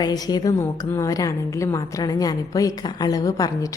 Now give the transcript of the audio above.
Try ചെയ്ത് നോക്കുന്നവരാണെങ്കിൽ മാത്രമാണ് ഞാനിപ്പോൾ ഈ അളവ് പറഞ്ഞിട്ടുള്ളത്.